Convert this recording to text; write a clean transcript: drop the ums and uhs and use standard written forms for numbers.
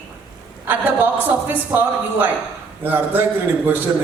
At the box office for UI? ಅರ್ಥ ಆಗ್ತಿಲ್ಲ ನಿಮ್ಮ ಕ್ವಶನ್.